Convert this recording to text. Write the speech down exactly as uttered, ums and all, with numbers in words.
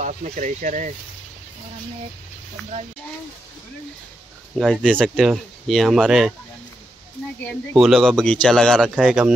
पास में क्रेशर है। और हमने एक कमरा गाइस देख सकते हो ये हमारे फूलों का बगीचा लगा रखा है एक हमने।